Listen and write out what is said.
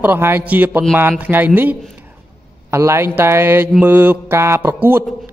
ប្រហែលជាប៉ុន្មានថ្ងៃនេះ អាឡែងតែមើលការប្រកួត។